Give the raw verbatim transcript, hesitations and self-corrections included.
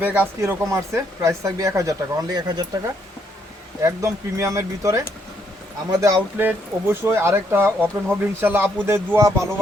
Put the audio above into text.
Bag আজকে এরকম আসছে, প্রাইস থাকবে এক হাজার টাকা, অনলি এক হাজার টাকা, একদম প্রিমিয়ামের ভিতরে। আমাদের আউটলেট অবশ্যই আরেকটা ওপেন হবে ইনশাল্লাহ, আপুদের দোয়া ভালো।